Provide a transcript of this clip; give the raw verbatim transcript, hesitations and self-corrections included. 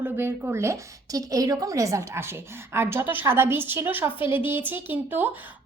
বের করলে ঠিক এইরকম রেজাল্ট আসে। আর যত সাদা বীজ ছিল সব ফেলে দিয়েছি, কিন্তু।